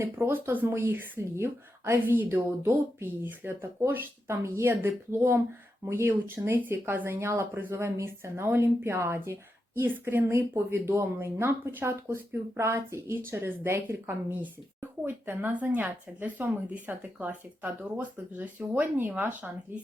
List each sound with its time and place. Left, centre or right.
0.0 s a woman's voice: right